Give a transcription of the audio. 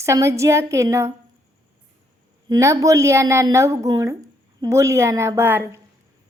સમજ્યા કે ન? ન બોલ્યાના 9 ગુણ, બોલ્યાના 12.